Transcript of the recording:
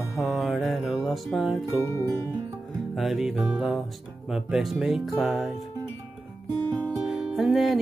Heart and I lost my goal. I've even lost my best mate Clive. And then.